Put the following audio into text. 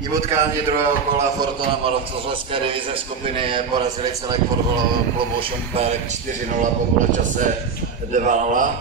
Utkání druhého kola Fortuna Moravskoslezské divize skupiny E porazili celek fotbalového klubu Šumperk 4-0 po poločase 2-0.